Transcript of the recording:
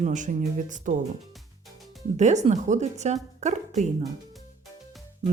Відношенню від столу. Де знаходиться картина?